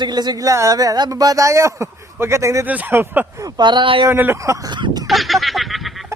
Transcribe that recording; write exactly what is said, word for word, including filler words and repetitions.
Sigla-sigla. Sabi, ah, baba tayo. Pagdating dito sa baba, parang ayaw na lumakad.